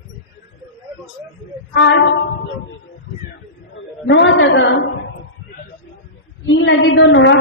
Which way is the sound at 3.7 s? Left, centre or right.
Left.